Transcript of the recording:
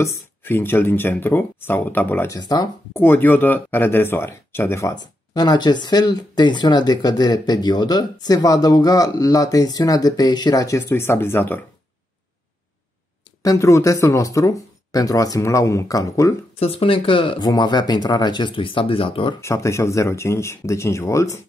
Fiind cel din centru, sau tabul acesta, cu o diodă redresoare, cea de față. În acest fel, tensiunea de cădere pe diodă se va adăuga la tensiunea de pe ieșirea acestui stabilizator. Pentru testul nostru, pentru a simula un calcul, să spunem că vom avea pe intrarea acestui stabilizator 7805 de 5 volți.